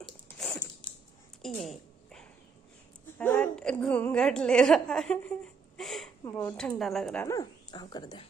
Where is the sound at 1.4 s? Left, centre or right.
Centre.